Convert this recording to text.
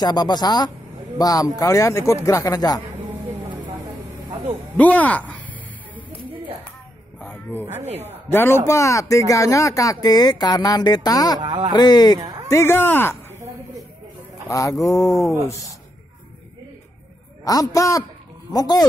Baba Bam. Kalian ikut gerakan aja. 2. Bagus. Jangan lupa tiganya kaki kanan ditarik. 3. Bagus. 4. Mukul.